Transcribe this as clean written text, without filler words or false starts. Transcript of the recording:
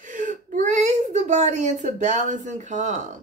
Brings the body into balance and calm.